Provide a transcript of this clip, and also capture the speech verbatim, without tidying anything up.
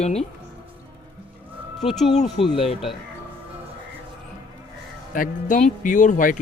প্রচুর ফুল দেয় এটা, একদম পিওর হোয়াইট।